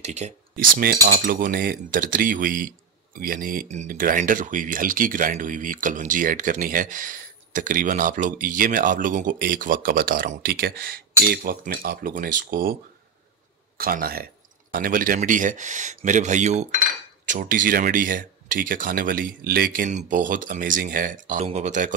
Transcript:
ठीक है। इसमें आप लोगों ने दरदरी हुई यानी ग्राइंडर हुई हुई, हल्की ग्राइंड हुई हुई कलौंजी ऐड करनी है। तकरीबन आप लोग, ये मैं आप लोगों को एक वक्त का बता रहा हूँ, ठीक है। एक वक्त में आप लोगों ने इसको खाना है। खाने वाली रेमेडी है मेरे भाइयों, छोटी सी रेमेडी है, ठीक है, खाने वाली, लेकिन बहुत अमेजिंग है। आप लोगों को पता है।